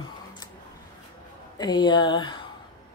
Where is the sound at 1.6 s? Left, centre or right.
Centre.